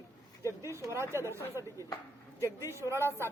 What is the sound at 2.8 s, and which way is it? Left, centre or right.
Speech, right.